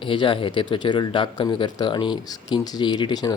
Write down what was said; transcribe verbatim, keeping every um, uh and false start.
हे जे आहे ते त्वचेवरील डाग कमी करतं आणि स्किनचे जे इरिटेशन.